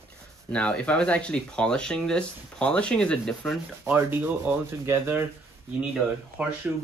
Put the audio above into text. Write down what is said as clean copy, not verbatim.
Now, if I was actually polishing this, polishing is a different ordeal altogether. You need a horseshoe.